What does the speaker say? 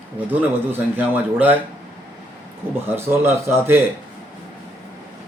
વધુને વધુ સંખ્યામાં જોડાય, ખૂબ હર્ષોલ્લાસ સાથે.